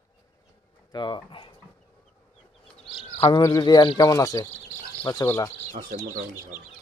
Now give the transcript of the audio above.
তো ফার্মি মুরগি কেমন আছে বাচ্চাগুলা? আছে মোটামুটি ভালো।